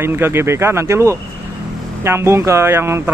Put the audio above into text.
Ke GBK, nanti lu nyambung ke yang.